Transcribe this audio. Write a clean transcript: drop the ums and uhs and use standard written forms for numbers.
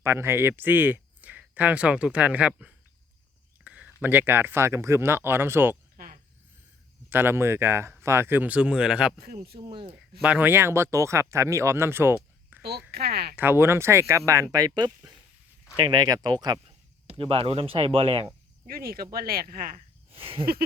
ปันให้ FC ทางช่องทุกท่านครับ บรรยากาศฟ้าครึมๆเนาะออน้ำโศก ค่ะ แต่ละมือกะฟ้าครึมซุมือแล้วครับ คืมซุมือ บ้านหัวย่างบ่โตกครับถ้ามีออมน้ำโชค ตกค่ะ ถ้าอูน้ำชัยกลับบ้านไปปุ๊บจังใดก็ตกครับ อยู่บ้านอูน้ำชัยบ่แรง อยู่นี่กับบ่แหลกค่ะ